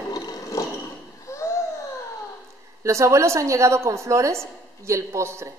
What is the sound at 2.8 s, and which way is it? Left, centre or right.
A woman's voice, right.